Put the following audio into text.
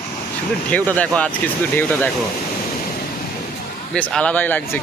শুধু ঢেউটা দেখো আজকে, শুধু ঢেউটা দেখো, বেশ আলাদাই লাগছে।